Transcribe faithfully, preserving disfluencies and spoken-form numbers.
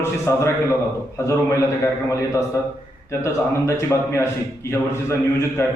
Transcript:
वर्षी साजरा केला जातो. हजारो महिला त्या कार्यक्रमाला येत असतात. त्यातच आनंदाची बातमी अशी की ह्या वर्षीचा नियोजित कार्यक्रम.